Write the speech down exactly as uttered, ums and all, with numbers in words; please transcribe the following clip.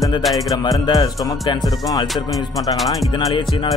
இருந்து தயாரிக்கிற மருந்தை ஸ்டொமக் கேன்சருக்கும் அல்சருக்கும் யூஸ் பண்றாங்களாம். இதனாலேயே சீனால.